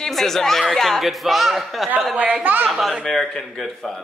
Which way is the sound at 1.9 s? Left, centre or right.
Right.